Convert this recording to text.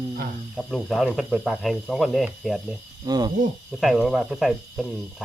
กับลูกสาวนี่เพิ่นเปิดปากให้สองคนเด้แฝดเด้ เออ โอ้ ผู้ชายบอกว่าผู้ชายเพิ่น